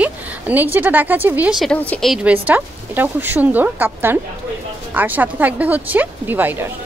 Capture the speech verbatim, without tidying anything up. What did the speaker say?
Next যেটা দেখাচ্ছে ভিয়ে সেটা হচ্ছে এই ড্রেসটা, এটাও খুব সুন্দর কাপ্তান, আর সাথে থাকবে হচ্ছে ডিভাইডার।